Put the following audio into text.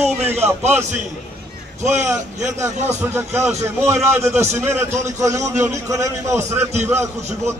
Ljubi ga, pazi. Tvoja jedna gospođa kaže, moj Rade, da si mene toliko ljubio, niko ne bi imao sretniji brak u životu.